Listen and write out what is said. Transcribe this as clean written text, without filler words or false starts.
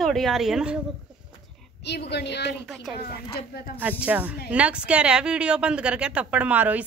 थोड़ी आ रही है ना। अच्छा, नक्श कह रहा है वीडियो बंद करके थप्पड़ मारो।